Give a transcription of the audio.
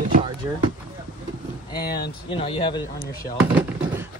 The charger, and you know, you have it on your shelf.